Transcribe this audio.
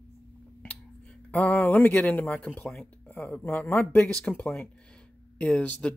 Let me get into my complaint. My biggest complaint is the